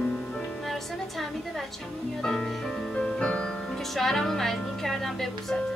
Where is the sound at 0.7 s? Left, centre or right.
Centre.